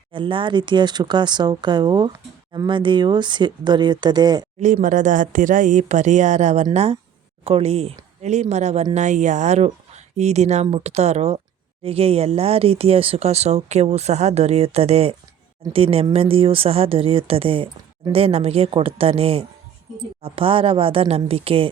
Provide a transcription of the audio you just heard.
ಎಲ್ಲ ರೀತಿಯ ಸುಖ ಸೌಖ್ಯವೂ ನೆಮ್ಮದಿಯೂ ದೊರೆಯುತ್ತದೆ. ಅರಳಿ ಮರದ ಹತ್ತಿರ ಈ ಪರಿಹಾರವನ್ನು ಮಾಡ್ಕೊಳ್ಳಿ. ಅರಳಿ ಮರವನ್ನು ಯಾರು ಈ ದಿನ ಮುಟ್ತಾರೋ ಅವರಿಗೆ ಎಲ್ಲ ರೀತಿಯ ಸುಖ ಸೌಖ್ಯವೂ ಸಹ ದೊರೆಯುತ್ತದೆ. ಶಾಂತಿ ನೆಮ್ಮದಿಯೂ ಸಹ ದೊರೆಯುತ್ತದೆ. ತಂದೆ ನಮಗೆ ಕೊಡ್ತಾನೆ. ಅಪಾರವಾದ ನಂಬಿಕೆ.